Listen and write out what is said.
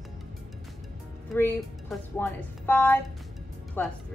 3 plus 1 is 5, plus 3.